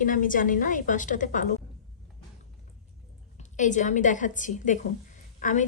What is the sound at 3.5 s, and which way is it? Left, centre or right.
A woman's voice, centre.